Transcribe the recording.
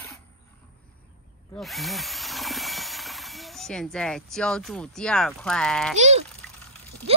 不要停了。现在浇筑第二块。